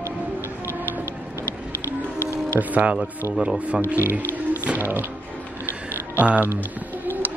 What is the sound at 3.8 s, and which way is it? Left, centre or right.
Speech, right.